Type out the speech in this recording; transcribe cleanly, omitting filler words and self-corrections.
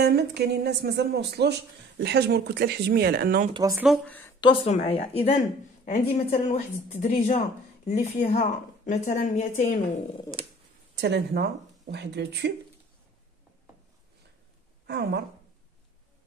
كاينين الناس مازال ما وصلوش الحجم والكتله الحجميه لأنهم تواصلوا معايا. إذا عندي مثلا واحد التدريجه اللي فيها مثلا 200 مثلا هنا واحد le tube عامر.